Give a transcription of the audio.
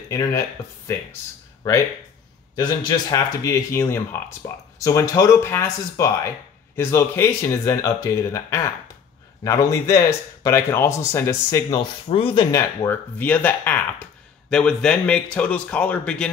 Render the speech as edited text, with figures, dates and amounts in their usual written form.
Internet of Things, right? Doesn't just have to be a Helium hotspot. So when Toto passes by, his location is then updated in the app. Not only this, but I can also send a signal through the network via the app that would then make Toto's collar begin